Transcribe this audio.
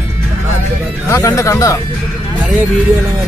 ആ കണ്ട കണ്ട. நிறைய வீடியோ எல்லாம்.